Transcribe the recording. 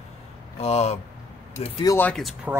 They feel like it's